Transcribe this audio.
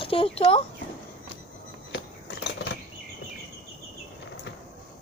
אותו.